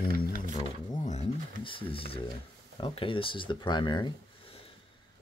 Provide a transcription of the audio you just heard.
Room number 1. This is, okay, this is the primary.